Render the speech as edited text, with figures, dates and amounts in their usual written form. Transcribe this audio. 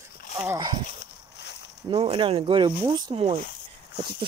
Ну, реально говорю, буст мой. Это то,